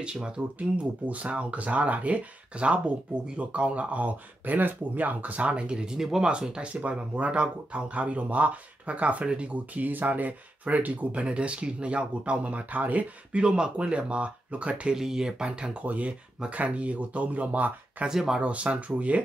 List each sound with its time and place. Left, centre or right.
0.0 s speech: right
0.6 s speech: right
5.9 s speech: centre
6.2 s speech: right
6.7 s speech: right
9.8 s speech: right
11.2 s speech: right
13.4 s speech: right
15.0 s speech: centre
15.8 s speech: right
18.0 s speech: centre
18.4 s speech: right